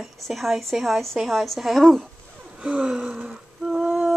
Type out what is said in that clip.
Say hi, say hi, say hi, say hi.